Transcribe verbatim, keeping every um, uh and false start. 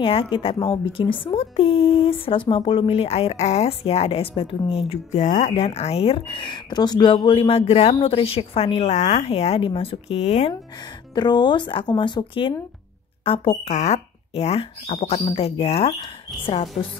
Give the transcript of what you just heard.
Ya, kita mau bikin smoothie. Seratus lima puluh mililiter air es ya, ada es batunya juga dan air. Terus dua puluh lima gram Nutrishake vanilla ya dimasukin. Terus aku masukin apokat ya, apokat mentega seratus.